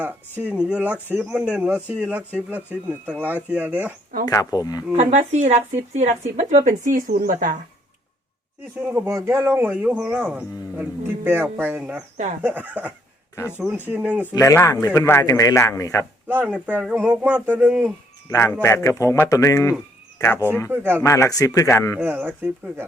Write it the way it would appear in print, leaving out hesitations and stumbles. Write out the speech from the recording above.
4นี่อยู่หลักสิบมันเน้นว่า4หลักสิบหลักสิบนี่ตั้งหลายเที่ยเด้ เอา ครับผม คันว่า4หลัก10 4หลัก10มันจะว่าเป็น40บ่ตา 40ก็บอกแกลงไว้อยู่ของเราหั่นอันที่แปลออกไปนะ จ้า 40 41 และล่างนี่เพิ่นว่าจังไหนล่างนี่ครับ ล่างนี่8กับ6มาตัวหนึง ล่าง8กับ6มาตัวหนึ่งครับผม หลักสิบคือกัน มาหลักสิบคือกัน เออหลักสิบคือกัน